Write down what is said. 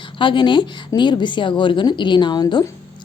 ಹಾಗೆಯೇ ನೀರು ಬಿಸಿ ಆಗೋವರೆಗೂ ಇಲ್ಲಿ ನಾವೊಂದು.